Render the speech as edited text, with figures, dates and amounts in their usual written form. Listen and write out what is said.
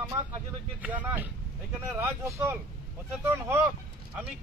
আমাক আজিলৈকে দিয়া নাই। সেইকাৰণে ৰাইজসকল সচেতন হওক। আমি।